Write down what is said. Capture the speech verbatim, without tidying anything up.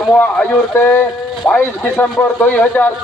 ᱟᱭᱩᱨ ᱛᱮ ᱵᱟᱭᱤᱥ ᱰᱤᱥᱮᱢᱵᱚᱨ ᱫᱩᱭ ᱦᱟᱡᱟᱨ।